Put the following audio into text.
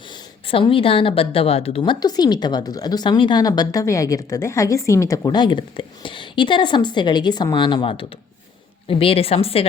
ಸಂವಿಧಾನಬದ್ಧವಾದುದು ಮತ್ತು ಸೀಮಿತವಾದುದು. ಅದು ಸಂವಿಧಾನಬದ್ಧವೇ ಆಗಿರ್ತದೆ, ಹಾಗೆ ಸೀಮಿತ ಕೂಡ ಆಗಿರ್ತದೆ. ಇತರ ಸಂಸ್ಥೆಗಳಿಗೆ ಸಮಾನವಾದುದು. ಬೇರೆ ಸಂಸ್ಥೆಗಳ.